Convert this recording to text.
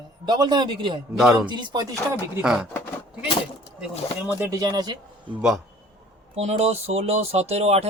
Double দামে বিক্রি হয়। দারুণ। 30-35 টাকা বিক্রি হয়। ঠিক আছে, দেখুন এর মধ্যে ডিজাইন আছে। বাহ। 15, 16, 17, 18।